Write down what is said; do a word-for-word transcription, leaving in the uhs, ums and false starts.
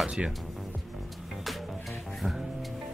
Here.